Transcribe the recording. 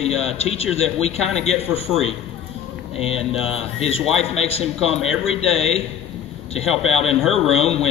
A teacher that we kind of get for free, and his wife makes him come every day to help out in her room.